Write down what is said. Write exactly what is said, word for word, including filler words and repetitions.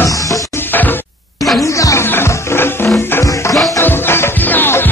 Go.